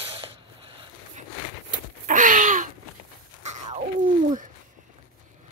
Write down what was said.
Ow.